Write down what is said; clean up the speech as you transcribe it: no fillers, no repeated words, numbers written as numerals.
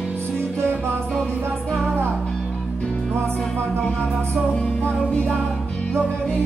Si te vas no digas nada, no hace falta una razón para olvidar lo que.